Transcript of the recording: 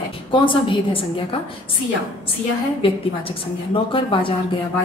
कौन सा भेद है संज्ञा का? सिया, सिया है व्यक्तिवाचक संज्ञा। नौकर बाजार गया।